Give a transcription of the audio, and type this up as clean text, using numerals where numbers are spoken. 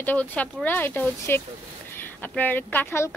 এটা হচ্ছে আপুরা, এটা হচ্ছে আপনার কাঁঠাল।